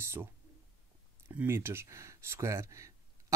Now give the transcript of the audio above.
Metre square.